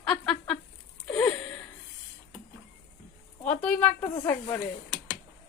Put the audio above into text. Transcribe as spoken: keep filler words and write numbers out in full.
অতই মাখতেছিস একবারে।